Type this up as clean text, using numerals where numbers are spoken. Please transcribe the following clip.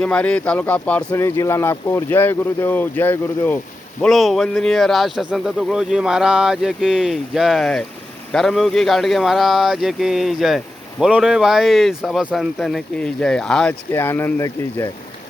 मारी, तालुका पारसनी, जिल्हा नागपूर. जय गुरुदेव, जय गुरुदेव. बोलो वंदनीय राष्ट्रसंत तुकडोजी महाराज की जय. कर्मयोगी गाडगे महाराज की जय. बोलो रे भाई सब संतन की जय. आज के आनंद की जय.